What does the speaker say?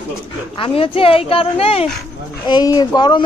আমি হচ্ছে এই কারণে এই গরমে।